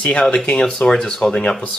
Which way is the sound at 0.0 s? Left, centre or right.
Left.